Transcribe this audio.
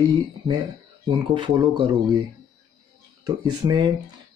में उनको फॉलो करोगे। तो इसमें।